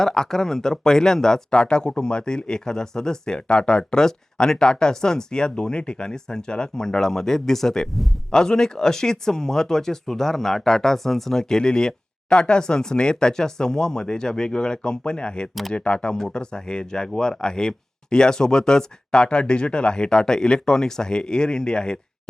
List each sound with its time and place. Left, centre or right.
0.0 s speech: centre